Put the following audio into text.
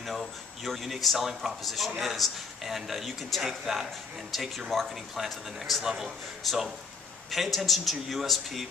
Know your unique selling proposition is, and you can take that and take your marketing plan to the next level. So pay attention to your USP.